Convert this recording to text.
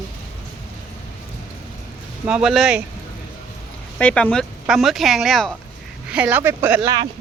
มาเบิดเลย ไปปลาหมึก ปลาหมึกแห้งแล้ว ให้เราไปเปิดร้าน